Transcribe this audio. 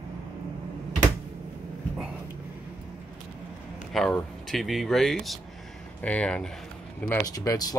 Power TV raise and the master bed slide.